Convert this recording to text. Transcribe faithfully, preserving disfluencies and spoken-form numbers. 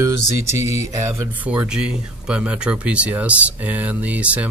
Z T E Avid four G by Metro P C S and the Samsung.